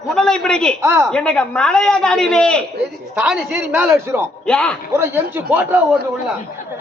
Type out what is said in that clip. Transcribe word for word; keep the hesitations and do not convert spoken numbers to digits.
குடலை பிடுங்கி ஆ. எனக்கு மழையா காணிவே. சாணி சீரி மேல அடிச்சிரும். ஏன்? ஒரு எம்சி போட்டா ஓடுது உள்ள.